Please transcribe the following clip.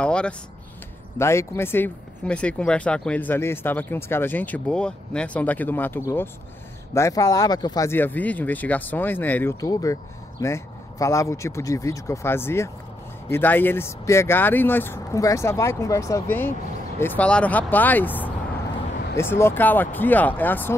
Horas. Daí comecei a conversar com eles ali, estava aqui uns caras gente boa, né? São daqui do Mato Grosso. Daí falava que eu fazia vídeo, investigações, né? Era youtuber, né? Falava o tipo de vídeo que eu fazia. E daí eles pegaram e nós conversa vai, conversa vem. Eles falaram: rapaz, esse local aqui, ó, é